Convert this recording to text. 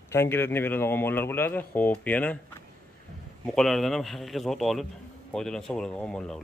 Konkretni beradigan mollar bo'ladi. Xo'p, yana buqalardan ham haqiqiy zot olib foydalansa bo'ladigan mollar.